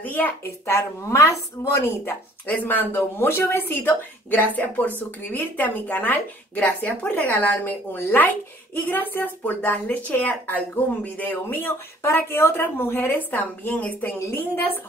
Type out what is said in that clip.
Día estar más bonita. Les mando muchos besitos. Gracias por suscribirte a mi canal. Gracias por regalarme un like y gracias por darle share a algún video mío para que otras mujeres también estén lindas.